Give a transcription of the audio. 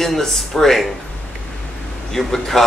In the spring, you become.